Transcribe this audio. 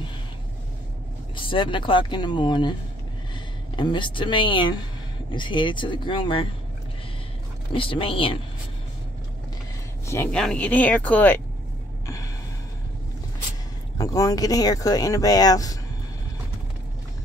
7 o'clock in the morning, and Mr. Man is headed to the groomer. Mr. Man, she ain't gonna get a haircut. I'm going to get a haircut in the bath.